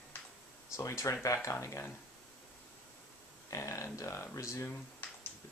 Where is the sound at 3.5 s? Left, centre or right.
Left.